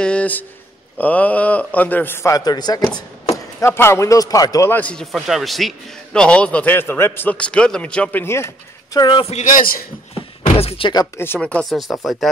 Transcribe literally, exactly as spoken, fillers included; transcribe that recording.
Is uh, under five thirty seconds. Got power windows, power door locks. Here's your front driver's seat. No holes, no tears, no rips. Looks good. Let me jump in here. Turn it on for you guys. You guys can check out instrument cluster and stuff like that.